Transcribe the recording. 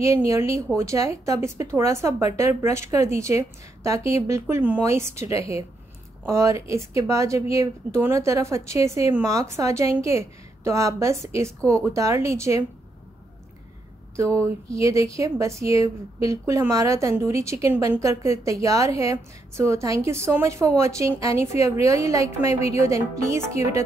ये नियरली हो जाए तब इस पर थोड़ा सा बटर ब्रश कर दीजिए ताकि ये बिल्कुल मॉइस्ट रहे। और इसके बाद जब ये दोनों तरफ अच्छे से मार्क्स आ जाएंगे तो आप बस इसको उतार लीजिए। तो ये देखिए, बस ये बिल्कुल हमारा तंदूरी चिकन बनकर के तैयार है। So thank you so much for watching, and if you have really liked my video then please give it a